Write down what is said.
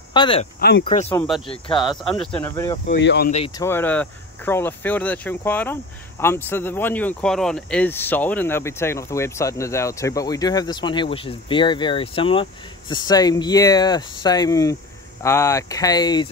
Hi there, I'm Chris from Budget Cars. I'm just doing a video for you on the Toyota Corolla Fielder that you inquired on. So the one you inquired on is sold and they'll be taken off the website in a day or two, but we do have this one here which is very, very similar. It's the same year, same Ks.